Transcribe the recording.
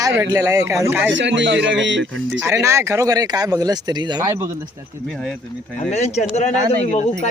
काय भेटलेलं आहे? काय काय शनी रवी? अरे नाही, खरोखर आहे, काय बघलंस तरी जाऊन? काय बघत असतात? मी आहे, मी. चंद्र नाही, तुम्ही बघू.